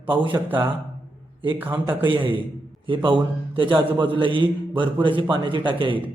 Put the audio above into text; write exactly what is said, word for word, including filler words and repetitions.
पाहू शकता, एक खांब टाकही आहे. हे पाहून त्याच्या आजूबाजूलाही भरपूर अशी पाण्याची टाकी आहेत.